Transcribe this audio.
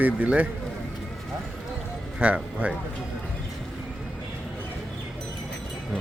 দিলে। হ্যাঁ ভাই।